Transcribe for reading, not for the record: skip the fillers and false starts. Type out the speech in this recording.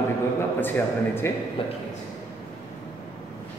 દોરતા પછી આપણે નીચે લખીએ છીએ.